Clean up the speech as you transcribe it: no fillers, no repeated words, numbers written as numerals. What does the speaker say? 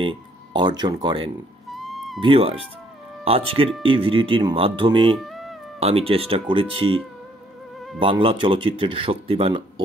অর্জন করেন। ভিউয়ার্স, আজকের এই ভিডিওটির মাধ্যমে আমি চেষ্টা করেছি বাংলা চলচ্চিত্রের শক্তিমান।